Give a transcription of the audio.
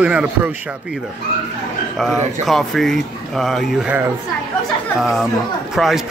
Not a pro shop either. Coffee, you have prize.